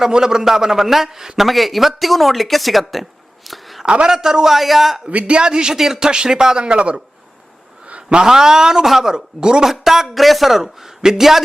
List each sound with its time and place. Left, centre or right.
0.0 s speech: centre
1.5 s speech: centre
3.8 s a man's voice: right
4.1 s speech: centre
5.1 s a man's voice: right
7.9 s a sound: right
8.3 s speech: centre
9.8 s speech: centre